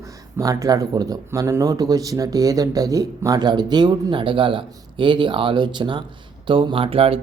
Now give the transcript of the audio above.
మాట్లాడకూడదు. మన నోటుకు వచ్చినట్టు ఏదంటే అది మాట్లాడు. దేవుడిని అడగాల, ఏది ఆలోచనతో మాట్లాడితే.